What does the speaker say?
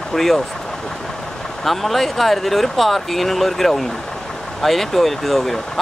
ഇപ്പോഴും ഈ അവസ്ഥ. നമ്മളെ കാര്യത്തിൽ ഒരു പാർക്കിങ്ങിനുള്ള ഒരു ഗ്രൗണ്ട്, അതിന് ടോയ്ലറ്റ് സൗകര്യം.